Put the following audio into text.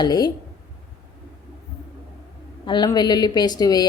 అల్లం వెల్లుల్లి పేస్ట్.